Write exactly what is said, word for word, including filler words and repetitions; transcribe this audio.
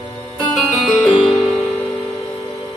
(no speech)